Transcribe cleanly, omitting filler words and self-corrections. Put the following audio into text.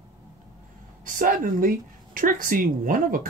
Suddenly, Trixie, one of a